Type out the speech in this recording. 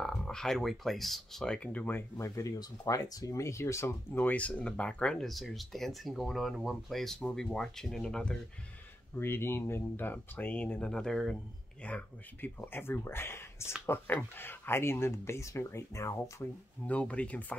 hideaway place so I can do my videos in quiet. So you may hear some noise in the background as there's dancing going on in one place, movie watching in another, reading and playing in another, and yeah, there's people everywhere. So I'm hiding in the basement right now. Hopefully nobody can find.